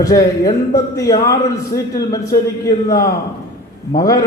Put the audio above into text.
പക്ഷേ 86 സീറ്റിൽ മത്സരിക്കുന്ന.